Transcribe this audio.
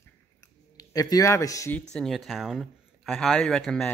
If you have a Sheetz in your town, I highly recommend.